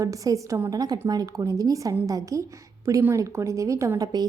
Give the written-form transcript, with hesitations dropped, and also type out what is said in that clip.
ದೊಡ್ಡ size ಟೊಮೊಟೊನ cut ಮಾಡಿ ಇಟ್ಕೊಂಡಿದ್ದೀನಿ, ಸಣ್ಣದಾಗಿ ಪುಡಿ ಮಾಡಿ ಇಟ್ಕೊಂಡಿದ್ದೀವಿ ಟೊಮೊಟೊ ಪೇಸ್ಟ್.